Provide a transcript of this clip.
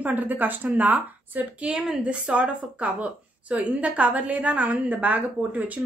பண்ணுறது கஷ்டம்தான். So it came in this sort of a cover. So இந்த கவர்லேயே தான் நான் வந்து இந்த பேக்கை போட்டு வச்சு.